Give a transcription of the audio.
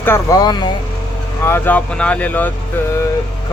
नमस्कार भावांनो, आज आपण आलेलो आहोत.